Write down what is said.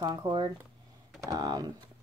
Concord.